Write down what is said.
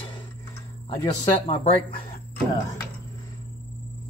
I just set my brake.